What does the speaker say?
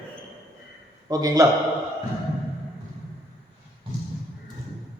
ஓகேங்களா?